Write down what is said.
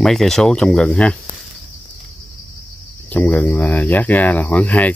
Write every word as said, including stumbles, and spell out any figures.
Mấy cây số trong rừng ha. Trong rừng là vác ra là khoảng hai.